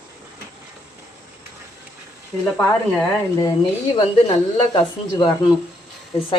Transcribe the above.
இதில் பாருங்கள், இந்த நெய் வந்து நல்லா கசிஞ்சு வரணும்.